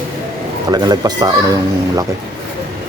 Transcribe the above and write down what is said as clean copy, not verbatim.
Talagang lagpas tao na yung laki.